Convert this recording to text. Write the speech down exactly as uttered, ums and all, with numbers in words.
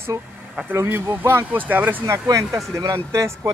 Hasta los mismos bancos, te abres una cuenta, se demoran tres, cuatro.